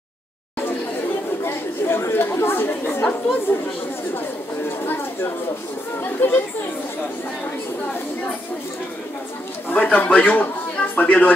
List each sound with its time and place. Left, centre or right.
1.4 s speech: left
4.6 s a sound: left
6.0 s speech: left
9.8 s a man's voice: left